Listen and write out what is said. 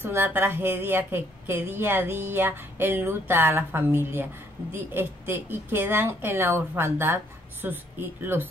Una tragedia que día a día enluta a la familia y quedan en la orfandad los